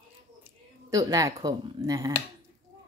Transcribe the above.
ตุลาคมนะคะ